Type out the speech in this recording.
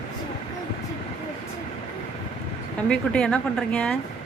தம்பி குட்டி என்ன பண்ணுறீங்க?